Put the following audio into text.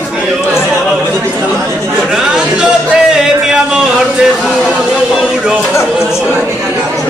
Llorándote, mi amor, te juro.